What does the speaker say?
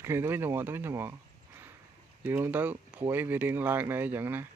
គ្នាទៅវិញទៅមកទៅវិញទៅមកនិយាយរួមទៅព្រួយវារៀងឡើងដែរអញ្ចឹងណា។